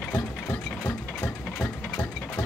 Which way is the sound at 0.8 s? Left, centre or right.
Left.